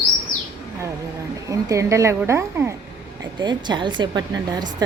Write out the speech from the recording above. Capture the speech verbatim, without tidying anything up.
అదిగోండి, ఇంత ఎండలో కూడా అయితే చాలాసేపటి నుండి అరుస్తా.